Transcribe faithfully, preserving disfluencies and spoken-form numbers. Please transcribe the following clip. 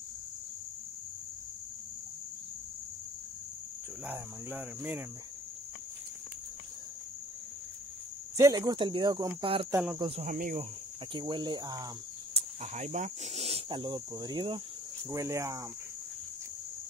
Chulada de manglares, mírenme. Si les gusta el video, compártanlo con sus amigos. Aquí huele a, a jaiba, a lodo podrido. Huele a,